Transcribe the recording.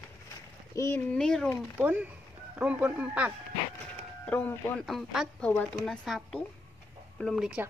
Ini rumpun 4. Rumpun 4 bawah tunas 1, belum dicek.